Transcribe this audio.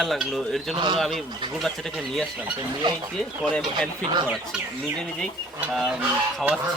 লাগলো, এর জন্য হলো আমি ঘুঘুর বাচ্চাটাকে নিয়ে আসলাম। তো নিয়ে এসে পরে আমি হ্যান্ড ফিড করাচ্ছি, নিজে নিজেই খাওয়াচ্ছি।